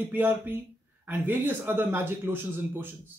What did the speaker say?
PRP, and various other magic lotions and potions.